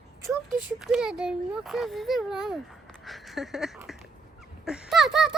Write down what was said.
Çok teşekkür ederim. Yoksa sizi bulamam. Ta ta.